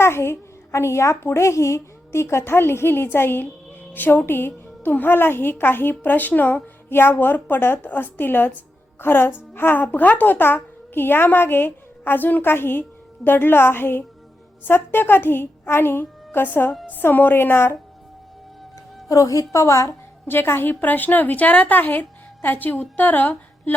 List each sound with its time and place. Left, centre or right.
0.0 s a woman's voice: left
19.0 s a woman's voice: left
20.2 s a woman's voice: left